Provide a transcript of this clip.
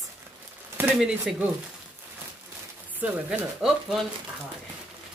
3 minutes ago. So we're gonna open our.